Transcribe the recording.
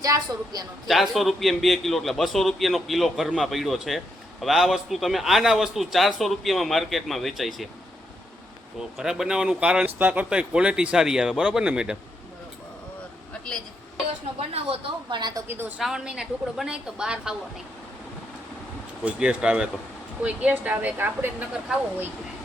400 રૂપિયાનો. 400 રૂપિયા 2 કિલો, એટલે 200 રૂપિયાનો કિલો ઘરમાં પડ્યો છે. હવે આ વસ્તુ તમે, આના વસ્તુ 400 રૂપિયામાં માર્કેટમાં વેચાય છે. તો ઘરે બનાવવાનું કારણ સસ્તા કરતાં ક્વોલિટી સારી આવે, બરોબર ને મેડમ? બરોબર, એટલે જ દિવસનો બનાવો તો, પણ આ તો કીધું શ્રાવણ મહિના ઢોકળો બનાવી તો બહાર ખાવો નહીં. કોઈ ગેસ્ટ આવે તો. કોઈ ગેસ્ટ આવે કે આપણે જ નકર ખાવો હોય.